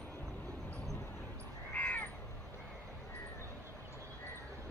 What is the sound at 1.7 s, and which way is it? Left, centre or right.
Crow, left.